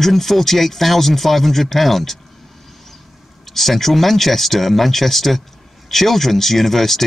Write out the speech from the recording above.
£148,500. Central Manchester, Manchester Children's University.